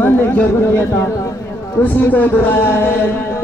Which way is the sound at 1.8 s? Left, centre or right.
Left.